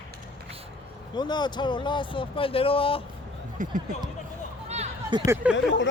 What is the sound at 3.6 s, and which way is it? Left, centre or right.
Speech, right.